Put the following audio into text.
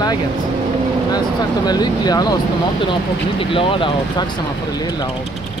Läget. Men som sagt, de är lyckligare än oss. De har inte några problem. Mycket glada och tacksamma för det lilla. Och